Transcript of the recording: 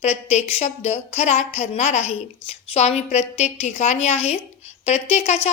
प्रत्येक शब्द खरा ठरणार आहे. स्वामी प्रत्येक ठिकाणी आहेत. प्रत्येकाच्या.